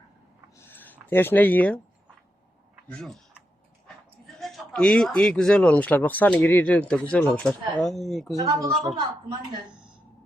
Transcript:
Teş ne yiyor? Üzüm. İyi iyi güzel olmuşlar. Baksana iri iri de güzel olmuşlar. Ay güzel olmuşlar. Sana dolaba mı attım anne?